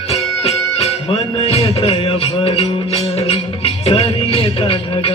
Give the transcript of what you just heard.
मन येतया भरून, सरी येता.